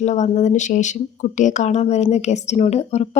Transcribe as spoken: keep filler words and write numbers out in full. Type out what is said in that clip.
വന്നതിന് ശേഷം കുട്ടിയെ കാണാൻ വരുന്ന ഗസ്റ്റിനോട് ഉറപ്പാ.